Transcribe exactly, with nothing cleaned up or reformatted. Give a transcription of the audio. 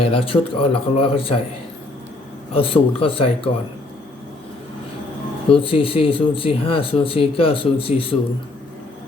แต่ละชุดเอาหลักร้อยเขาใส่ เอาศูนย์เขาใส่ก่อน ศูนย์สี่สี่ศูนย์สี่ห้าศูนย์สี่เก้าศูนย์สี่ศูนย์